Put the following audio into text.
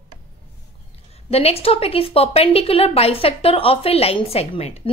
The next topic is perpendicular bisector of a line segment.